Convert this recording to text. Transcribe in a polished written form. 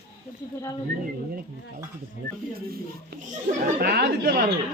তা দিতে পারো।